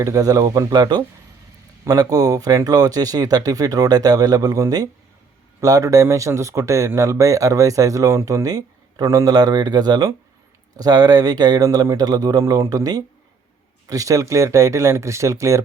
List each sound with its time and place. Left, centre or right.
0.0 s speech: right
0.7 s speech: right
9.3 s speech: right